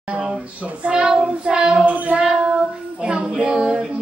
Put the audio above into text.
Sâu sâu sâu chẳng được.